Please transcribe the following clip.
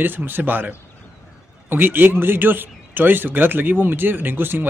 मेरे समझ से बाहर है। क्योंकि एक मुझे जो चॉइस गलत लगी वो मुझे रिंकू सिंह।